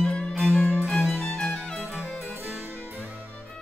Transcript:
(no speech)